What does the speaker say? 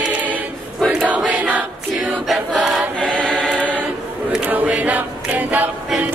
We're going up to Bethlehem. We're going up and up and